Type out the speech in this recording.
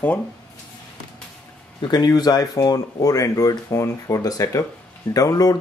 Phone. You can use iPhone or Android phone for the setup. Download